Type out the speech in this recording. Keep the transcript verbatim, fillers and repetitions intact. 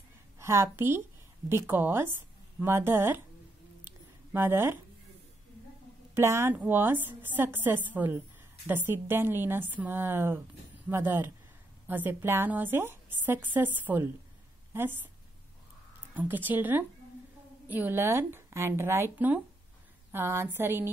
Happy because mother mother plan was successful. The Sid and Leena's uh, mother was a plan was a successful. Yes. Okay, children, you learn and write no uh, answer in.